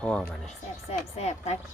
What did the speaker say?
พ่อมาเนี่ย แซ่บแซ่บแซ่บตัก